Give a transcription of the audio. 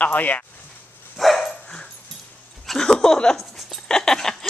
Oh yeah. Oh, that's.